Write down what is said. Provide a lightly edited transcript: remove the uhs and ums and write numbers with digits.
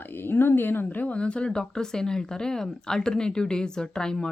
ಇನ್ನೊಂದು ಏನಂದರೆ, ಒಂದೊಂದು ಸಲ ಡಾಕ್ಟರ್ಸ್ ಏನು ಹೇಳ್ತಾರೆ, alternative days try.